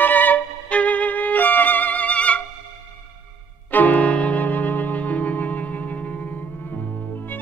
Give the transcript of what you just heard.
(no speech)